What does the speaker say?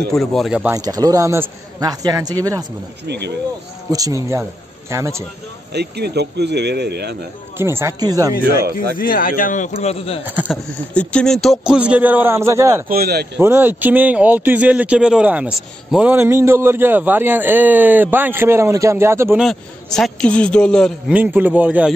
Puli boriga bankka qilaveramiz. Naqdga qanchaga berasiz buni? 3000 ga beramiz. 3000 gami? Kamichi? 2900 ga beraylik ana. 2800 dan. Yo'q, 800 akamni hurmatidan. 2900 ga beraveramiz aka. Qo'ydi aka. Buni 2650 ga beraveramiz. Buni 1000 dollarga variant bank qilib beraman ukam deyapti. Buni 800 dollar 1000 puli borga.